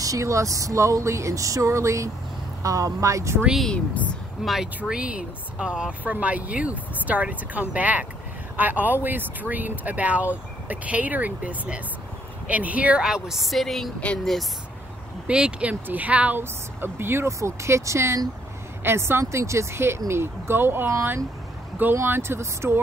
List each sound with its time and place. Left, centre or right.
0.0 s speech: right
3.6 s speech: centre
4.4 s speech: centre
15.2 s speech: centre; by 22.8 s right